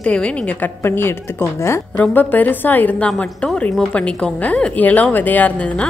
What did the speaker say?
தேவை நீங்கள் கட் பண்ணி எடுத்துக்கோங்க. ரொம்ப பெருசாக இருந்தால் மட்டும் ரிமூவ் பண்ணிக்கோங்க. இளம் விதையாக இருந்ததுன்னா.